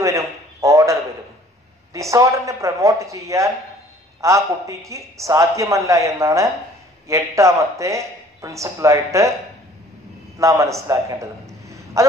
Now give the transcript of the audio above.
വരും? ഓർഡർ വരും. ഡിസോർഡറിനെ പ്രൊമോട്ട് ചെയ്യാൻ ആ കുട്ടിക്ക് സാധ്യമല്ല എന്നാണ് എട്ടാമത്തെ പ്രിൻസിപ്പിളായിട്ട് നാം മനസ്സിലാക്കേണ്ടത്.